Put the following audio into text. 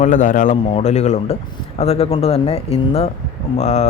ധാരാളം മോഡലുകളുണ്ട്. അതൊക്കെ കൊണ്ട് തന്നെ ഇന്ന്.